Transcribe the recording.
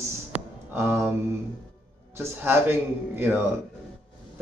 Just having, you know,